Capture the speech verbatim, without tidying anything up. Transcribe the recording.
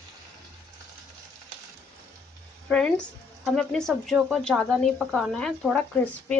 Friends, हमें अपनी सब्जियों को ज़्यादा नहीं पकाना है, थोड़ा क्रिस्पी।